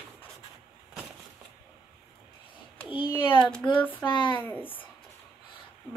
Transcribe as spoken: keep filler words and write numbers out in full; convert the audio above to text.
Yeah, good friends.